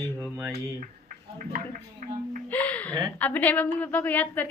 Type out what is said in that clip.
हो माई। अपने mummy papa को याद करके।